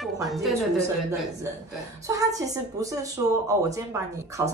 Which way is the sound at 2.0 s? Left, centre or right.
Centre.